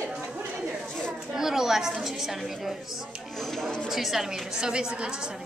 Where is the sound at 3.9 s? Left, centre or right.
Centre.